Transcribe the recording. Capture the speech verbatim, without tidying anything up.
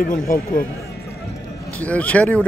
بحال هكا. شاري ولا؟